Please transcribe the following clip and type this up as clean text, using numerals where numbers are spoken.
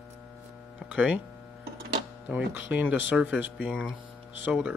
Okay, then we clean the surface being soldered.